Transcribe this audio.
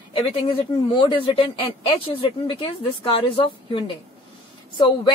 Everything is written, mode is written, and H is written because this car is of Hyundai. So